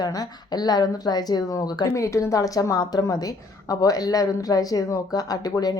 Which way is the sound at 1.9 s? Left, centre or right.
Left.